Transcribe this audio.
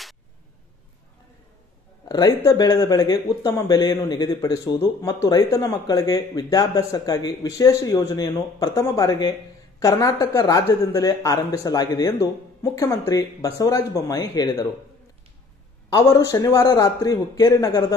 ರೈತ ಬೆಳೆದ ಬೆಳೆಗೆ ಉತ್ತಮ ಬೆಲೆಯನ್ನು ನಿಗದಿಪಡಿಸುವುದು ಮತ್ತು ರೈತನ ಮಕ್ಕಳಿಗೆ ವಿದ್ಯಾಭ್ಯಾಸಕ್ಕಾಗಿ ವಿಶೇಷ ಯೋಜನೆಯನ್ನು ಪ್ರಥಮ ಬಾರಿಗೆ ಕರ್ನಾಟಕ ರಾಜ್ಯದಿಂದಲೇ ಆರಂಭಿಸಲಾಗಿದೆ ಎಂದು ಮುಖ್ಯಮಂತ್ರಿ ಬಸವರಾಜ ಬೊಮ್ಮಾಯಿ ಹೇಳಿದರು. ಅವರು ಶನಿವಾರ ರಾತ್ರಿ ಹುಕ್ಕೇರಿ ನಗರದ